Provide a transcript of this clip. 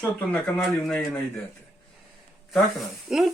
Що то на каналі в неї знайдете. Так, Рай? Ну.